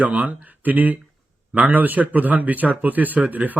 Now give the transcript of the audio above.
তিনি বাংলাদেশের প্রধান বিচারপতি সৈয়দ।